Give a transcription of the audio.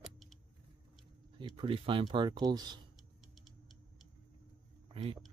See, pretty fine particles, right?